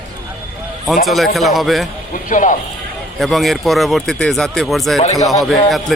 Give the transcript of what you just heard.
অঞ্চলে খেলা হবে এবং এর পরবর্তীতে জাতীয় পর্যায়ের খেলা হবে।